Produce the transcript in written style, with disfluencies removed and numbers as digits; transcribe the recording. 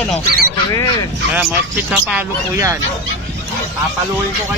No? Siyempre. Ayan, mahigpit sa palo po yan. Papaluin ko kayo.